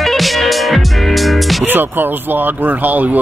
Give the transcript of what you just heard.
What's up, Carl's Vlog? We're in Hollywood.